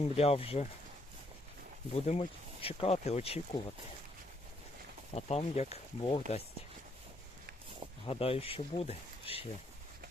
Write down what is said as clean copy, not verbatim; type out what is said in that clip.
Земля вже. Будемо чекати, очікувати. А там як Бог дасть. Гадаю, що буде ще.